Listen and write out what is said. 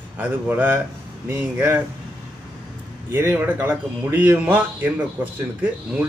அதுபோல் நீங்கள் இறைவனோட கலக்க முடியுமா என்ற கொஸ்டினுக்கு.